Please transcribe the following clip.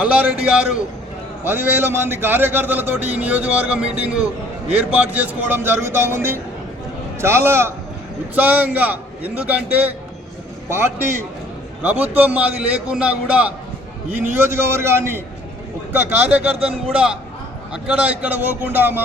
మల్లారెడ్డి గారు 10,000 మంది కార్యకర్తలతోటి ఈ నియోజకవర్గ మీటింగు ఏర్పాటు చేసుకోవడం జరుగుతూ ఉంది. చాలా ఉత్సాహంగా, ఎందుకంటే పార్టీ ప్రభుత్వం మాది లేకున్నా కూడా ఈ నియోజకవర్గాన్ని ఒక్క కార్యకర్తను కూడా అక్కడ ఇక్కడ పోకుండా.